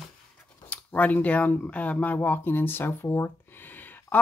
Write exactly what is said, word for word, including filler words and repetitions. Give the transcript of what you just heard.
writing down uh, my walking and so forth.